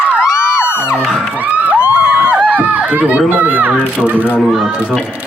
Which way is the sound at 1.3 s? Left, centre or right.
Right.